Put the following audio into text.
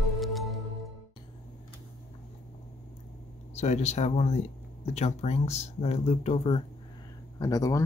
So I just have one of the jump rings that I looped over another one.